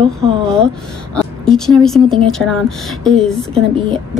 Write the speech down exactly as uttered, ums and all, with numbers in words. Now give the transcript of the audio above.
Haul. Um, each and every single thing I tried on is gonna be